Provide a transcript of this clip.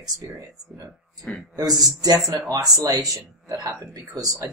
experience, you know. There was this definite isolation that happened because I